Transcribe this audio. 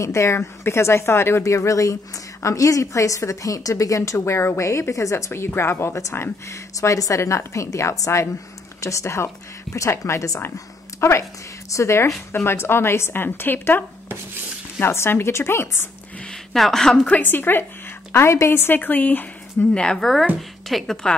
There, because I thought it would be a really easy place for the paint to begin to wear away, because that's what you grab all the time. So I decided not to paint the outside just to help protect my design. All right, so there, the mug's all nice and taped up. Now it's time to get your paints. Now, quick secret, I basically never take the